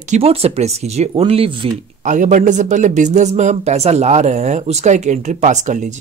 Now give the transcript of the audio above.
Keyboard से press कीजिए only V। आगे बढ़ने से पहले बिजनेस में हम पैसा ला रहे हैं उसका एक एंट्री पास कर लीजिए।